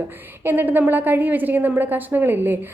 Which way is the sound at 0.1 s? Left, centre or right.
Right.